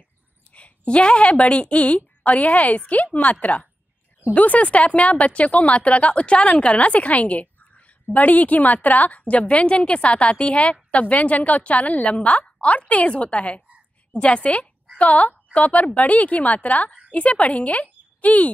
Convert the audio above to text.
यह है बड़ी ई और यह है इसकी मात्रा। दूसरे स्टेप में आप बच्चे को मात्रा का उच्चारण करना सिखाएंगे। बड़ी ई की मात्रा जब व्यंजन के साथ आती है तब व्यंजन का उच्चारण लंबा और तेज होता है। जैसे क, क पर बड़ी ई की मात्रा, इसे पढ़ेंगे की।